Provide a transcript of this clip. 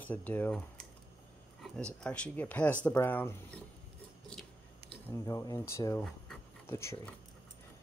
To do is actually get past the brown and go into the tree.